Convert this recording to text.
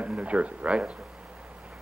New Jersey, right? Yes, sir.